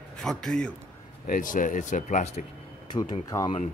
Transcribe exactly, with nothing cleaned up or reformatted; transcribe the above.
Fuck to you. It's a, it's a plastic Tutankhamun.